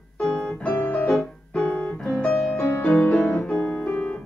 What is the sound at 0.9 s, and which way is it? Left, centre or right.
Music, left.